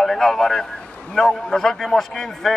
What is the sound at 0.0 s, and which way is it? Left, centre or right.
A man's voice, centre.